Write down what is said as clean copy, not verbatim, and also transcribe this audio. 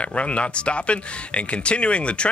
That run not stopping and continuing the trend.